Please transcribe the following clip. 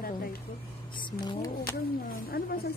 Small. Oo, ganyan. Ano ba size?